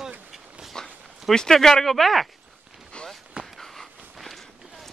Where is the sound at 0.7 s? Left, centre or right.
Centre.